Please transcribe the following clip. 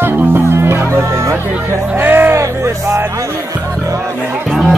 Everybody.